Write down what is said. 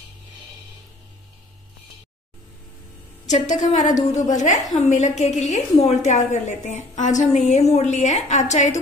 जब तक हमारा दूध उबल रहा है हम मिल्क केक के लिए मोल्ड तैयार कर लेते हैं। आज हमने ये मोल्ड लिया है, आप चाहे तो